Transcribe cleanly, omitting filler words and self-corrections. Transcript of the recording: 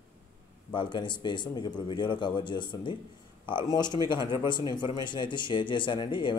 Balcony space మీకు ఇప్పుడు వీడియోలో కవర్ చేస్తుంది. ఆల్మోస్ట్ మీకు 100% ఇన్ఫర్మేషన్ అయితే షేర్ చేశానండి.